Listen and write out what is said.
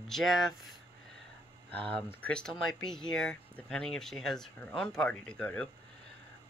Jeff. Crystal might be here, depending if she has her own party to go to.